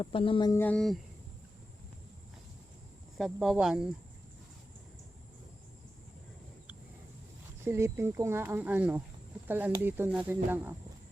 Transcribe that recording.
Pa naman yan sa bawan. Silipin ko nga ang ano. Total, andito na rin lang ako.